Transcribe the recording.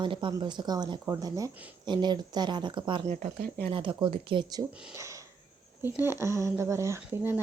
അവന്റെ പമ്പേഴ്സൊക്കെ അവനെ കൊണ്ട് തന്നെ എന്നെ എടുത്ത് തരാനൊക്കെ പറഞ്ഞിട്ടൊക്കെ ഞാനതൊക്കെ ഒതുക്കി വെച്ചു. പിന്നെ എന്താ പറയുക, പിന്നെ.